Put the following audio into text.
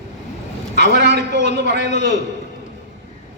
അവരാണിപ്പോ ഒന്ന് പറയുന്നത്.